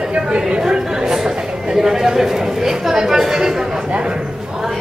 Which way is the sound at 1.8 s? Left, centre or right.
Centre.